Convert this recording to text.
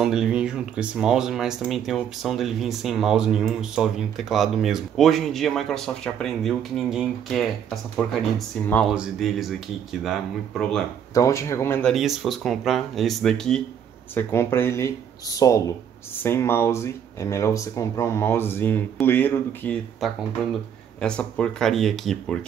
Dele vir junto com esse mouse, mas também tem a opção dele vir sem mouse nenhum, só vir o teclado mesmo. Hoje em dia a Microsoft aprendeu que ninguém quer essa porcaria desse mouse deles aqui, que dá muito problema. Então eu te recomendaria, se fosse comprar esse daqui, você compra ele solo, sem mouse. É melhor você comprar um mousezinho fuleiro do que tá comprando essa porcaria aqui, porque